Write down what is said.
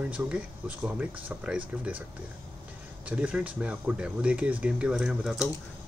होंगे उसको हम एक सरप्राइज़ गिफ्ट दे सकते हैं। चलिए फ्रेंड्स, मैं आपको डेमो दे के इस गेम के बारे में बताता हूँ।